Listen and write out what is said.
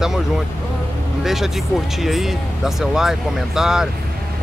Tamo junto. Não deixa de curtir aí, dar seu like, comentário.